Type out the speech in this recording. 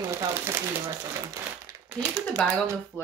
Without cooking the rest of them. Can you put the bag on the floor?